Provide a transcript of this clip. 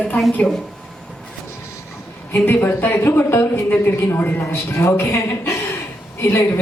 Thank you. ಹಿಂದೆ ಬರ್ತಾ ಇದ್ರು, ಬಟ್ ಅವ್ರು ಹಿಂದೆ ತಿರುಗಿ ನೋಡಿಲ್ಲ ಅಷ್ಟೇ. ಓಕೆ, ಇಲ್ಲ ಇರ್ಬೇಕು.